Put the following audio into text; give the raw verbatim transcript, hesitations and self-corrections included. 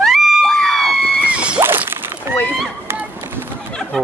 Ой.